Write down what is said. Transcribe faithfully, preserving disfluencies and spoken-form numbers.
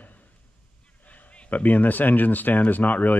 But being this engine stand is not really